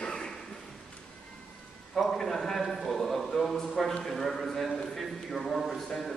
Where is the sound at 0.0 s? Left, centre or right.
Centre.